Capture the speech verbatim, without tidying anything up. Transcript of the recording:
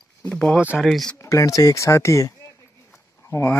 तो बहुत सारे प्लांट्स एक साथ ही है। और।